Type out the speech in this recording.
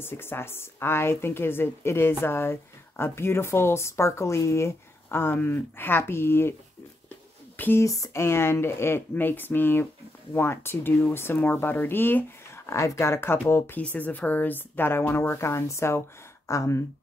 Success. I think it is a beautiful, sparkly, happy piece, and it makes me want to do some more Butterdee. I've got a couple pieces of hers that I want to work on, so.